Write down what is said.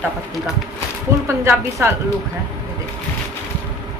पत्ती का फुल पंजाबी सा लुक है, ये देखो।